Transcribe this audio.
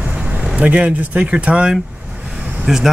Again, just take your time. There's not